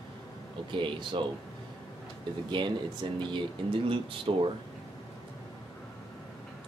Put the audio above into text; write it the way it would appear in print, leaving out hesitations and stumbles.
Okay, so again, it's in the Loot store.